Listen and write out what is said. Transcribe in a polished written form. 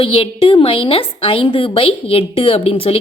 8 minus 5/8 அப்படின்னு சொல்லி.